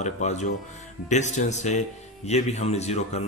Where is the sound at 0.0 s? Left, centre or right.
Left.